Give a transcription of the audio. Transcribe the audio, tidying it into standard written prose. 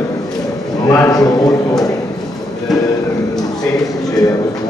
Un omaggio molto semplice a questo.